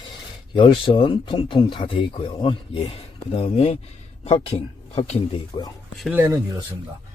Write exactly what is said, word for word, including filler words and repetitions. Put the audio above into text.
열선 통풍 다 돼 있고요. 예. 그 다음에 파킹, 파킹 돼 있고요. 실내는 이렇습니다.